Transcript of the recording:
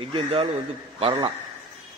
எங்கே இருந்தாலும் வந்து வரலாம்.